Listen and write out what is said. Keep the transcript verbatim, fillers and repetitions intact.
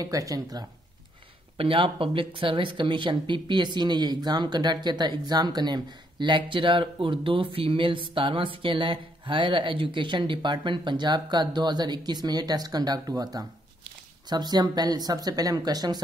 Question तरफ। Punjab public service commission P P S C ने ये एग्जाम कंडक्ट किया था। एग्जाम का name lecturer Urdu female सतारवां scale है। Higher education department Punjab का दो हज़ार इक्कीस में ये टेस्ट कंडक्ट हुआ था। सबसे हम पहले सबसे पहले हम क्वेश्चन।